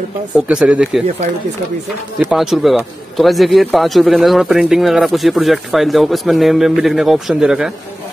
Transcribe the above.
Okay sir, ये देखिए ये 5 रुपीज का पीस है, ये 5 रुपए का। तो गाइस देखिए 5 रुपए के अंदर थोड़ा प्रिंटिंग वगैरह कुछ ये प्रोजेक्ट फाइल देखो, इसमें नेम वेम भी लिखने का ऑप्शन दे रखा है।